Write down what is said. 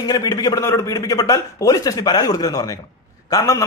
ഇങ്ങനെ പീഡിപ്പിക്കപ്പെടുന്നവരോട് പീഡിപ്പിക്കപ്പെട്ടാൽ പോലീസ് സ്റ്റേഷനിൽ പരാതി കൊടുക്കരുതെന്ന് പറഞ്ഞേക്കണം. കാരണം.